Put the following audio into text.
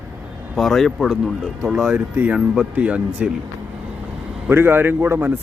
പറയപ്പെടുന്നുണ്ട് 985-ൽ. ഒരു കാര്യം കൂടെ.